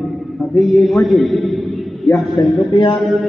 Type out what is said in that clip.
خفي وجل يخشى اللقيا.